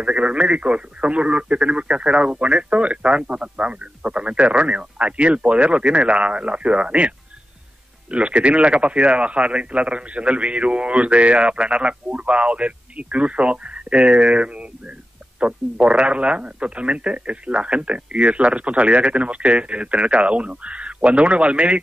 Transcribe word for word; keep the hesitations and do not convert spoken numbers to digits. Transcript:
De que los médicos somos los que tenemos que hacer algo con esto, está total, vamos, totalmente erróneo. Aquí el poder lo tiene la, la ciudadanía. Los que tienen la capacidad de bajar la, la transmisión del virus, de aplanar la curva o de incluso eh, to- borrarla totalmente, es la gente y es la responsabilidad que tenemos que tener cada uno. Cuando uno va al médico,